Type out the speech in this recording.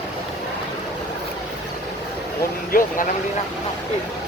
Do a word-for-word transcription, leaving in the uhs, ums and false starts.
คนเยอะเหมือนกันนะวันนี้นะ